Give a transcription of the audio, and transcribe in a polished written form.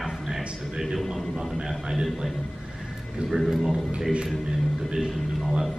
Next, and they didn't want to move on to math, and I didn't blame them, because we were doing multiplication and division and all that.